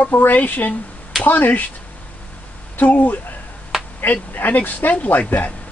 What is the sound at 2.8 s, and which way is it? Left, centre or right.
Speech, left.